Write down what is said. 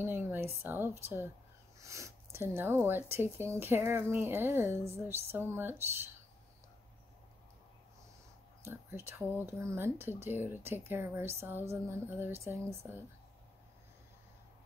Myself to know what taking care of me is. There's so much that we're told we're meant to do to take care of ourselves, and then other things that